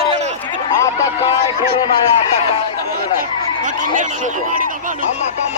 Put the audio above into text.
आता काय खरं नाही, आता काय खरं नाही.